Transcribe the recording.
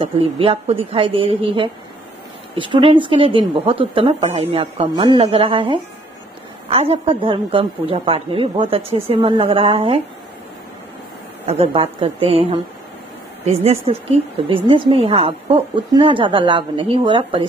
तकलीफ भी आपको दिखाई दे रही है। स्टूडेंट्स के लिए दिन बहुत उत्तम है, पढ़ाई में आपका मन लग रहा है। आज आपका धर्म कर्म पूजा पाठ में भी बहुत अच्छे से मन लग रहा है। अगर बात करते हैं हम बिजनेस की, तो बिजनेस में यहाँ आपको उतना ज्यादा लाभ नहीं हो रहा।